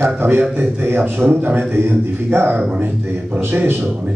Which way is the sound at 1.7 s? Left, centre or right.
Right.